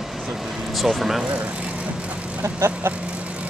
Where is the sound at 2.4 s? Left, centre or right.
Right.